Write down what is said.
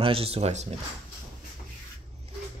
하실 수가 있습니다.